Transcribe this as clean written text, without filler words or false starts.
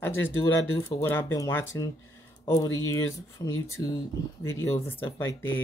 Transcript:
I just do what I do for what I've been watching over the years from YouTube videos and stuff like that.